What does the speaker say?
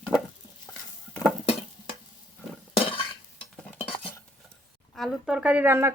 আলুর তরকারি রান্না।